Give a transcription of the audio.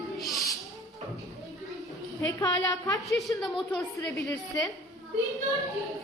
Pekala, kaç yaşında motor sürebilirsin? 1400.